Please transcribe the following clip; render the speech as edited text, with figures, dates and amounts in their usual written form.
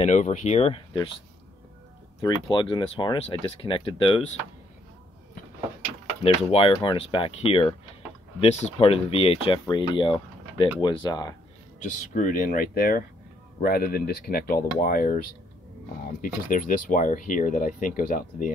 And over here, there's three plugs in this harness. I disconnected those. And there's a wire harness back here. This is part of the VHF radio that was just screwed in right there, rather than disconnect all the wires, because there's this wire here that I think goes out to the